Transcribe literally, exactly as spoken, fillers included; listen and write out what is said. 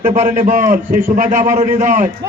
পারেনি বল, সেই সুবাদে আবারও হৃদয়।